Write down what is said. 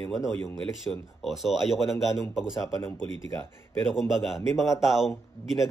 Yung eleksyon. Oh, so ayoko nang ganong pag-usapan ng politika. Pero kumbaga, may mga taong